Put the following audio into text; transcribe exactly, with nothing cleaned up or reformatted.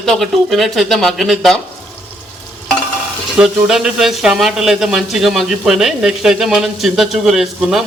ఒక two minutes అయితే మగ్గనిద్దాం. So చూడండి ఫ్రెండ్స్, టమాటాలు అయితే మంచిగా మగ్గిపోయినాయి. నెక్స్ట్ అయితే మనం చింత చిగురు వేసుకుందాం.